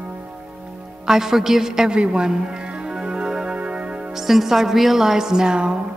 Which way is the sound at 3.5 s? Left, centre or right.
Right.